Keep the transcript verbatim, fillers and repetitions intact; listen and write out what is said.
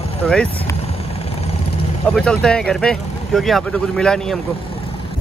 तो गाइस अब चलते हैं घर पे, क्योंकि यहाँ पे तो कुछ मिला नहीं है हमको।